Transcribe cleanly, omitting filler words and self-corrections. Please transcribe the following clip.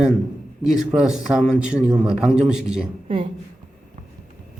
2x 플러스 3은 7은 이건 뭐야? 방정식이지. 네.